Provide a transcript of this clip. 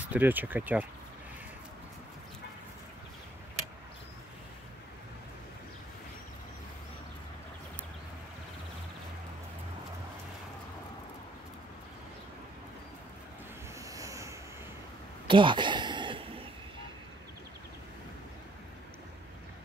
Встреча котяр. Так.